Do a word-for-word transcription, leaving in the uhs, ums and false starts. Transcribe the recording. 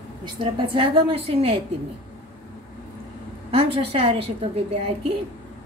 Η στραπατσάδα μας είναι έτοιμη. Αν σας άρεσε το βιντεάκι,